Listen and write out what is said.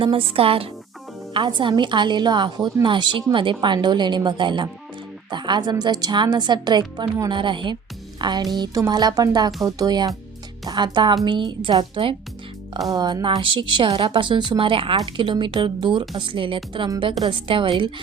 नमस्कार. आज आम्ही आलेलो आहोत नाशिकमध्ये पांडवलेणी बघायला. तर आज आमचा छान असा ट्रेक पण होणार आहे आणि तुम्हाला पण दाखवतो या. तर आता आम्ही जातो आहे नाशिक शहरापासून सुमारे 8 किलोमीटर दूर असलेल्या त्र्यंबक रस्त्यावरील.